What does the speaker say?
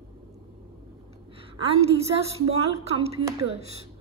And these are small computers.